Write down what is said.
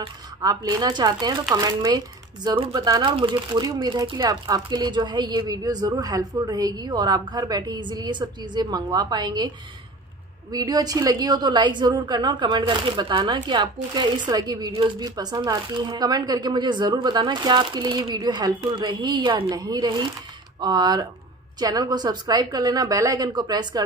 आप लेना चाहते हैं तो कमेंट में ज़रूर बताना। और मुझे पूरी उम्मीद है कि आपके लिए जो है ये वीडियो ज़रूर हेल्पफुल रहेगी और आप घर बैठे इजीली ये सब चीज़ें मंगवा पाएंगे। वीडियो अच्छी लगी हो तो लाइक ज़रूर करना और कमेंट करके बताना कि आपको क्या इस तरह की वीडियोस भी पसंद आती हैं। कमेंट करके मुझे ज़रूर बताना क्या आपके लिए ये वीडियो हेल्पफुल रही या नहीं रही। और चैनल को सब्सक्राइब कर लेना, बेल आइकन को प्रेस कर।